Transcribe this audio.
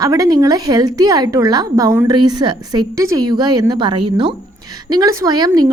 അവിടെ നിങ്ങൾ ഹെൽത്തി ആയിട്ടുള്ള ബൗണ്ടറീസ് സെറ്റ് ചെയ്യുക എന്ന് പറയുന്നു. നിങ്ങൾ സ്വയം.